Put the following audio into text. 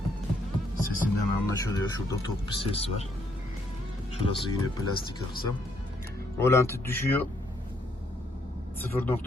Sesinden anlaşılıyor. Şurada tok bir ses var. Şurası yine plastik aksam. Rolanti düşüyor. 0.